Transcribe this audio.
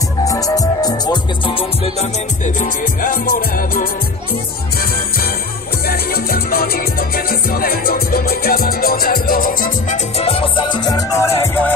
Porque estoy completamente de ti enamorado. Un cariño tan bonito que nació de pronto, no hay que abandonarlo. Vamos a luchar por ello.